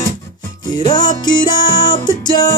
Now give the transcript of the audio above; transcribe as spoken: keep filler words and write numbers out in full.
Get up, get out the door.